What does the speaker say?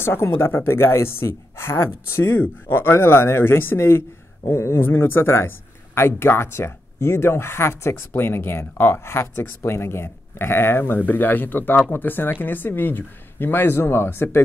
Só como dá para pegar esse have to? Olha lá, né? Eu já ensinei uns minutos atrás. I gotcha. You don't have to explain again. Ó, have to explain again. É, mano, brilhagem total acontecendo aqui nesse vídeo. E mais uma, ó. Você pegou